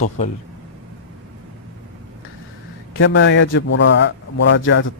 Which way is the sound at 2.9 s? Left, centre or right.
Left.